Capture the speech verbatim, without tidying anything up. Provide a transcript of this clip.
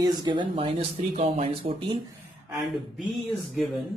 Is given minus three comma minus fourteen and B is given.